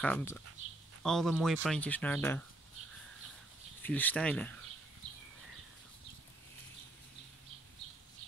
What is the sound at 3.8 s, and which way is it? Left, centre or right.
Speech, centre.